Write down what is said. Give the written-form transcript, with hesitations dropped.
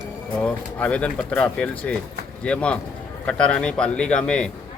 આવેદનપત્ર આપેલ છે, જેમાં કટારાની પાલ્લી ગામે.